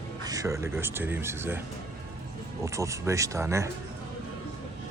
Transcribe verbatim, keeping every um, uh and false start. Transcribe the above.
Şöyle göstereyim size. otuz otuz beş tane.